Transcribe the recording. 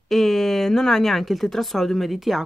E non ha neanche il tetrasodium EDTA,